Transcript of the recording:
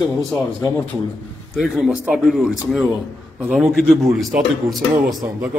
როცა არის გამართული და ექნება სტაბილური წნევა და დამოკიდებული სტატიკურ წნევასთან.